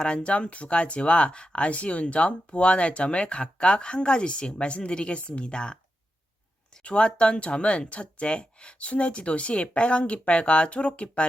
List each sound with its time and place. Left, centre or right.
0.0 s speech: left
6.8 s speech: left